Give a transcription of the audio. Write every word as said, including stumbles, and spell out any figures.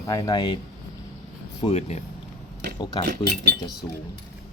ภายใน ฝืดเนี่ย โอกาสปืนติดจะสูง